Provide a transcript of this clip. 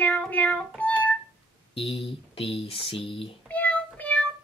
EDC.